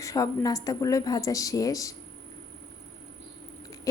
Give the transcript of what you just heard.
সব নাস্তাগুলোই ভাজা শেষ।